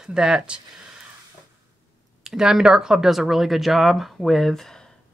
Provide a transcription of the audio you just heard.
That Diamond Art Club does a really good job with